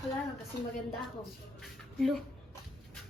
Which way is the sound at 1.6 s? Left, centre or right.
Centre.